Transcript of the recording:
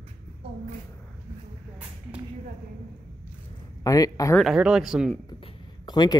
Oh my fucking god, bro. Did you hear that bang? I heard like some clinking.